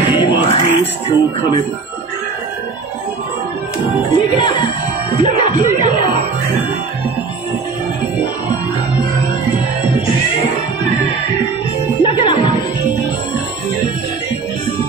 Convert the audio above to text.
今倒しておかねば。右だ。中。